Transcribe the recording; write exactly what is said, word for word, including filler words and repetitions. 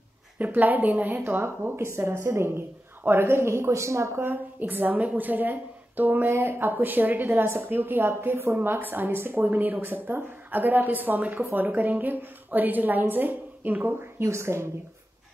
Reply देना है तो आप वो किस तरह से देंगे। और अगर यही क्वेश्चन आपका एग्जाम में पूछा जाए तो मैं आपको श्योरिटी दिला सकती हूँ कि आपके फुल मार्क्स आने से कोई भी नहीं रोक सकता, अगर आप इस फॉर्मेट को फॉलो करेंगे और ये जो लाइंस है इनको यूज करेंगे।